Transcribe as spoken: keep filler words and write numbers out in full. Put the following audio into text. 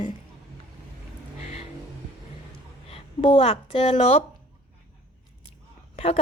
บวกเจอลบ เท่ากับ